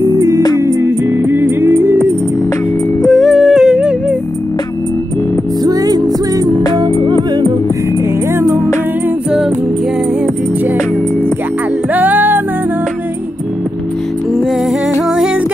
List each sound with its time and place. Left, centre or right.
0.7 s music: right
3.1 s humming: centre
5.6 s music: right
11.9 s music: right